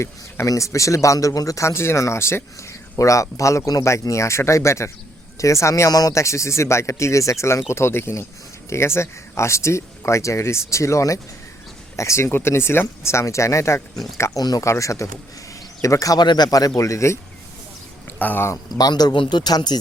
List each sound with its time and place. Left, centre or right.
0.0 s speech: left
16.2 s speech: left
16.5 s speech: left
18.2 s speech: left
18.5 s speech: left